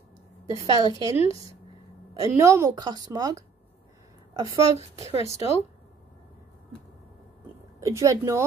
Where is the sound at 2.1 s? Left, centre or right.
Centre.